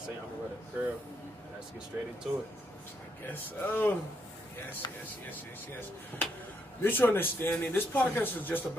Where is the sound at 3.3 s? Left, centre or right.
Left.